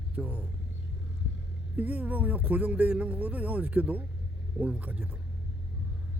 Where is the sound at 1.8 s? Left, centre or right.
Centre.